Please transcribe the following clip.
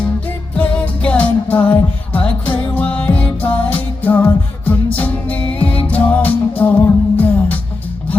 ได้เพลงกันไปหากใครไว้ไปก่อน คนทางนี้ตรงตรง